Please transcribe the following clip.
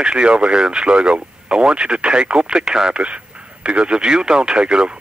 Actually over here in Sligo. I want you to take up the carpet, because if you don't take it up,